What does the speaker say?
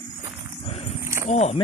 Oh, man.